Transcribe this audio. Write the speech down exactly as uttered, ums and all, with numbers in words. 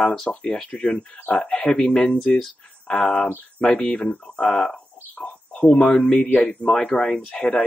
Balance off the estrogen, uh, heavy menses, um, maybe even uh, hormone-mediated migraines, headaches.